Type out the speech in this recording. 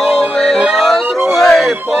А другый по